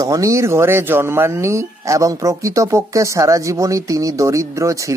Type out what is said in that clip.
ধনীর ঘরে জন্মাননি এবং প্রকৃতপক্ষে সারা জীবনই তিনি দরিদ্র ছিলেন।